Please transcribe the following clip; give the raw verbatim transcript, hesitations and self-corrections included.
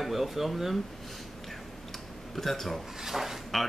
Will film them. But that's all.